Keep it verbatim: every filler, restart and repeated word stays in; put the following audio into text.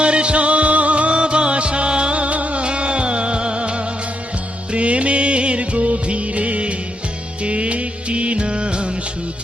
সব আশা, প্রেমের গভীরে একটি নাম শুধু।